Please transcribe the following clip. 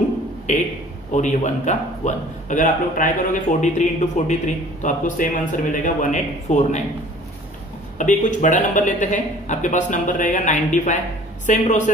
8 और ये 1 का 1। अगर आप लोग ट्राई करोगे 43 इंटू 43 तो आपको सेम आंसर मिलेगा 1849। अभी कुछ बड़ा नंबर लेते हैं, आपके पास नंबर रहेगा 95। Same process.